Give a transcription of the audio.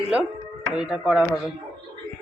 দিল, তো এটা করা হবে।